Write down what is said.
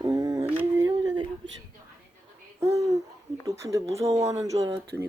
아니, 내려보자, 내려보자. 아유, 높은데 무서워하는 줄 알았더니.